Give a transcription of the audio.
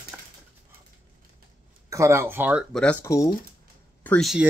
Cut out heart, but that's cool. Appreciate.